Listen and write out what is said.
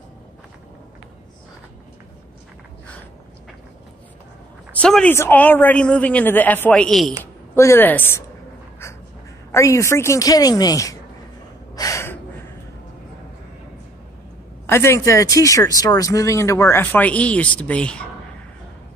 Somebody's already moving into the FYE. Look at this. Are you freaking kidding me? I think the t-shirt store is moving into where FYE used to be.